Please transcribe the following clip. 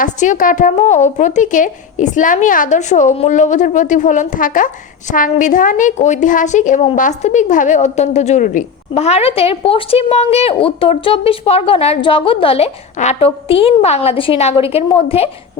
রাষ্ট্রীয় কাঠামো ও প্রতীকে ইসলামী আদর্শ ও মূল্যবোধের প্রতিফলন থাকা সাংবিধানিক, ঐতিহাসিক এবং বাস্তবিকভাবে অত্যন্ত জরুরি। ভারতের পশ্চিমবঙ্গের উত্তর 24 পরগনার জগদ্দলে আটক 3 বাংলাদেশি নাগরিকের মধ্যে